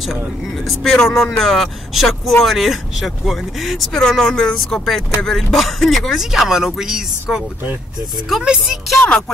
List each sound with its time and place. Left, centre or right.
1.0 s speech: centre